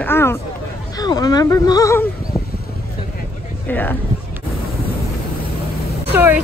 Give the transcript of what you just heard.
I don't remember, Mom. It's okay. Yeah. Story.